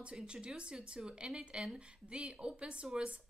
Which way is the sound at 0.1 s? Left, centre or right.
Centre.